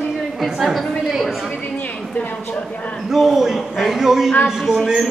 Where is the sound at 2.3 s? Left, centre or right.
Left.